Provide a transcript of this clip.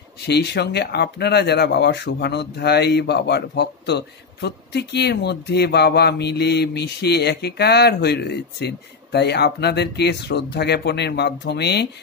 সেই সঙ্গে আপনারা যারা বাবার শুভানুধ্যায়ী, বাবার ভক্ত, প্রত্যেকের মধ্যে বাবা মিলে মিশে একাকার হয়ে রয়েছেন। তাই আপনাদেরকে শ্রদ্ধা জ্ঞাপনের মাধ্যমে।